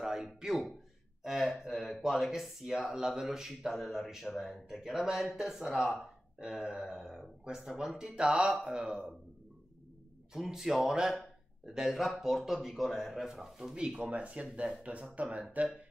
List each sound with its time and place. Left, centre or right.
0.0 s a sound: centre
1.2 s speech: centre
10.3 s speech: centre; by 15.7 s right